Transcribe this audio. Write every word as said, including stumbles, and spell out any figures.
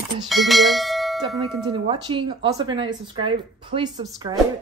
Such videos. Definitely continue watching. Also, if you're not yet subscribed, please subscribe.